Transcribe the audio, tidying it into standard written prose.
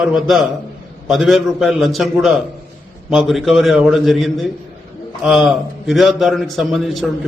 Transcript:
వద్ద 10,000 రూపాయల లంచం కూడా మాకు రికవరీ అవ్వడం జరిగింది. ఆ ఫిర్యాదుదారునికి సంబంధించినటువంటి